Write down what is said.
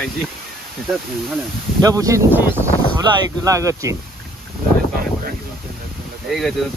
要不去扶那个井。那个。